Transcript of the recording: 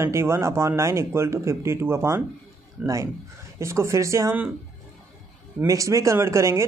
21/9 equal to 52/9। इसको फिर से हम मिक्स में कन्वर्ट करेंगे।